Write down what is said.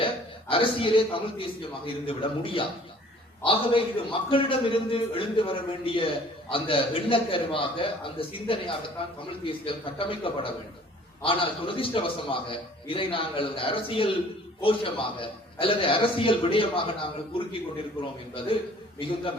அரசியலே தமிழ் தேசியமாக இருந்துவிட முடியாது. ஆகவே இது மக்களிடம் இருந்து எழுந்து வர வேண்டிய அந்த எண்ணக்கருவாக, அந்த சிந்தனையாகத்தான் தமிழ் தேசியம் கட்டமைக்கப்பட வேண்டும். ஆனால் துரதிருஷ்டவசமாக இதை நாங்கள் ஒரு அரசியல் கோஷமாக அல்லது அரசியல் விடயமாக நாங்கள் குறுக்கிக் கொண்டிருக்கிறோம் என்பது மிகுந்த.